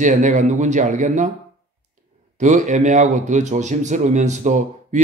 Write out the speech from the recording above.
이제 내가 누군지 알겠나? 더 애매하고 더 조심스러우면서도.